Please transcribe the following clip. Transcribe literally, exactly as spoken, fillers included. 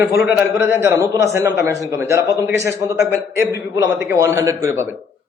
ফলোটা ডান করে দেন। যারা নতুন আছেন, নামটা মেনশন করবেন। যারা প্রথম থেকে শেষ পর্যন্ত থাকবেন, এভরি পিপল আমার থেকে ওয়ান হান্ড্রেড করে পাবেন।